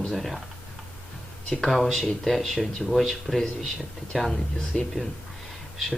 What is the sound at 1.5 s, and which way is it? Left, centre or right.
Speech, centre.